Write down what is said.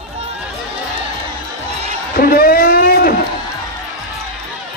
সুযোগ।